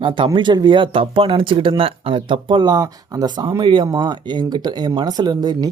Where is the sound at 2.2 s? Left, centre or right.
Right.